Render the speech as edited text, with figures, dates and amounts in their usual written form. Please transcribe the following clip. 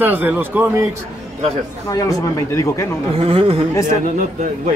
De los cómics. Gracias. No, ya lo suben 20. Digo que no. No. No, güey.